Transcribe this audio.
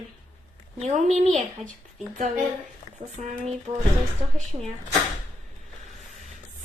Nie umiem jechać, widzowie, czasami, bo to jest trochę śmiech.